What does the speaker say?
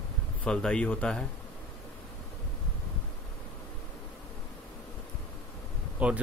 फलदायी होता है। और।